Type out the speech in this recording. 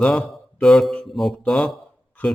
da 4.40.